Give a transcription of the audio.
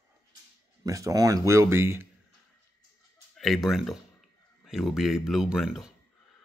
Mr. Orange will be a brindle. He will be a blue brindle.